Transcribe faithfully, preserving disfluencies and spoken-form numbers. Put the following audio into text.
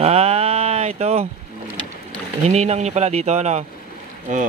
Ah, ito. Hininang nyo pala dito, ano? Oo.